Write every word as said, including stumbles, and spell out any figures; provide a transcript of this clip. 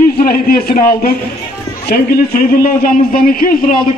yüz lira hediyesini aldık. Sevgili Seydullah hocamızdan iki yüz lira aldık.